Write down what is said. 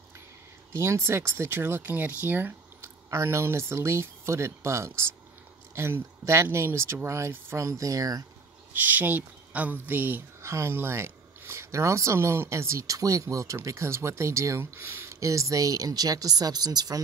The insects that you're looking at here are known as the leaf-footed bugs, and that name is derived from their shape of the hind leg. They're also known as the twig wilter because what they do is they inject a substance from